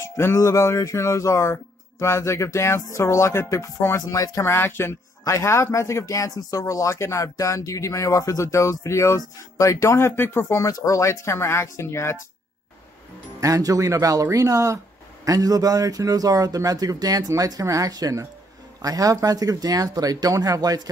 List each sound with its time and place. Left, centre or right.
0.0 s speech: left
5.2 s speech: left
10.5 s speech: left
13.4 s speech: right